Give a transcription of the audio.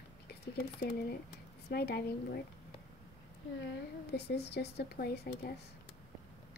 Because you can stand in it. This is my diving board. This is just a place, I guess.